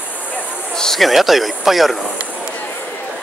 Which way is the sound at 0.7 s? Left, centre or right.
Centre.